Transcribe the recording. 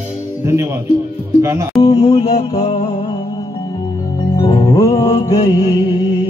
धन्यवाद. गाना मुलाकात हो गई.